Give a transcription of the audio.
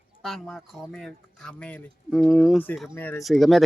ตั้งมาขอแม่ ถามแม่เลย สื่อกับแม่เลย สื่อกับแม่